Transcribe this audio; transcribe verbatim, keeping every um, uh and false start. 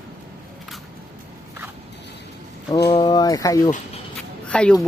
โอ้ยใครอยู่ ใครอยู่.